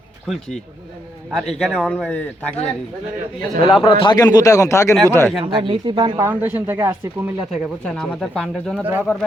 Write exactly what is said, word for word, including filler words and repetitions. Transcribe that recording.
খুলছি, আর এখানে অন থাকি আর কি। তাহলে আপনারা থাকেন কোথায় এখন? থাকেন কোথায়? আমরা নীতিবান ফাউন্ডেশন থেকে আসছি, কুমিল্লা থেকে, বুঝছেন? আমাদের ফান্ডের জন্য দোয়া করবেন।